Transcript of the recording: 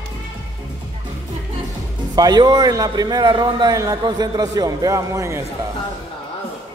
Falló en la primera ronda en la concentración. Veamos en esta.